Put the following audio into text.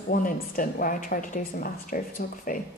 One incident where I tried to do some astrophotography.